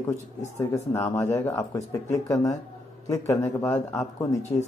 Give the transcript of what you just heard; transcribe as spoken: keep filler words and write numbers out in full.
कुछ इस तरीके से नाम आ जाएगा, आपको इस पर क्लिक करना है। क्लिक करने के बाद आपको नीचे।